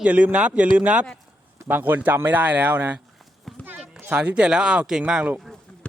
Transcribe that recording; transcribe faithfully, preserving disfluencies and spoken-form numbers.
อย่าลืมนับ อย่าลืมนับ บางคนจำไม่ได้แล้วนะ สามสิบเจ็ด แล้วอ้าวเก่งมากลูก